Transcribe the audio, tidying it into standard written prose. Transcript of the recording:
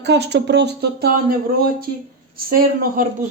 Така, що просто тане в роті, сирно-гарбузова.